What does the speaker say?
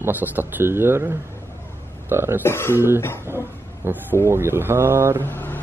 Massa statyer. Där är en staty. En fågel här.